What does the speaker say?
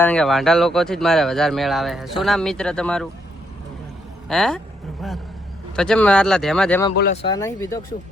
કારણ કે વાંઢા લોકોથી જ મારે વધારે મેળ આવે છે. શું નામ મિત્ર તમારું? હે, તો ચમ આટલા ધેમા ધેમા બોલો? સ્વા નહીં પીધો કે શું?